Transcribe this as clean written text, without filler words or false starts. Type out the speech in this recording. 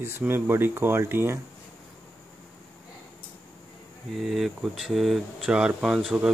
इसमें बड़ी क्वालिटी है। ये कुछ 400-500 का।